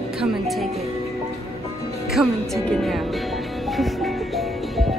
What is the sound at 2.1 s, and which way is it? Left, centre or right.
Music, centre.